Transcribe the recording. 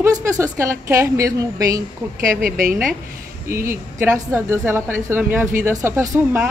As pessoas que ela quer mesmo bem, quer ver bem, né? E graças a Deus ela apareceu na minha vida só pra somar.